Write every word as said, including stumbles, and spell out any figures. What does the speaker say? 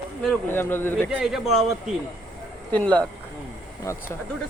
এরকম। এই আমরা যেটা এটা এটা বরাবর তিন। তিন লাখ। আচ্ছা। দুটো।